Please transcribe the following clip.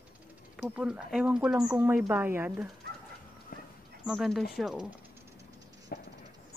Ewan ko lang kung may bayad. Maganda siya, oh.